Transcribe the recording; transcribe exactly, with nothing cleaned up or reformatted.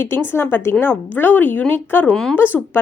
திங்ஸ்லாம் பார்த்தீங்கன்னா அவ்வளோ ஒரு யூனிக்காக ரொம்ப சூப்பர்.